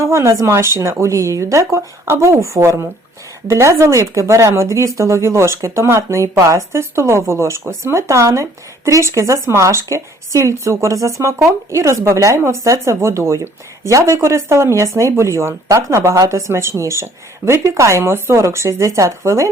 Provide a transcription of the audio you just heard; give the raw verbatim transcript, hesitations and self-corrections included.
На змащене олією деко або у форму. Для заливки беремо дві столові ложки томатної пасти, столову ложку сметани, трішки засмажки, сіль, цукор за смаком і розбавляємо все це водою. Я використала м'ясний бульйон, так набагато смачніше. Випікаємо сорок-шістдесят хвилин.